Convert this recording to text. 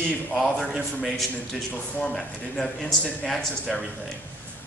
All their information in digital format. They didn't have instant access to everything.